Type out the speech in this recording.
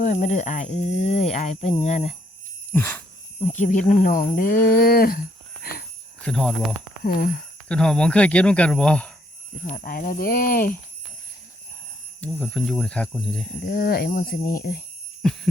ยมาเด้ออายเอ้ยอายไปเหนือนะมาเก็บเห็ดน้ำหนองเด้อ ขึ้นฮอดบ่ เออ ขึ้นฮอดบ่เคยเก็บนำกันบ่ สิหอดอายแล้วเด้ โอ้เพิ่นอยู่นี่คักคนนี้เด้ เด้อไอ้มนต์เสน่ห์เอ้ย